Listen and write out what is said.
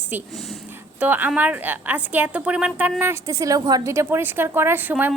তো আমার আজকে এত পরিমাণ কান্না আসতেছিল ঘর দুইটা পরিষ্কার করার সময়।